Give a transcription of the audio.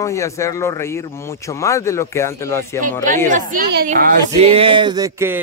Y hacerlo reír mucho más de lo que antes lo hacíamos reír. Así es de que.